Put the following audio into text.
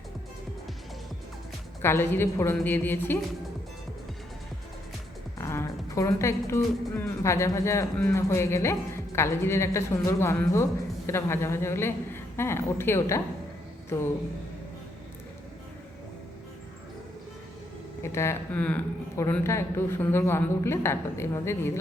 কালো জিরে ফোড়ন দিয়ে দিয়েছি। আর ফোড়নটা একটু ভাজা ভাজা হয়ে গেলে কালো জিরের একটা সুন্দর গন্ধ, সেটা ভাজা ভাজা হলে হ্যাঁ ওঠে ওটা। তো এটা ফোড়নটা একটু সুন্দর গন্ধ উঠলে তারপর এর মধ্যে দিয়ে দিলাম।